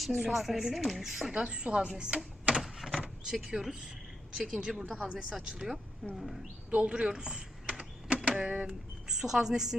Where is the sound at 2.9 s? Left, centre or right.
Centre.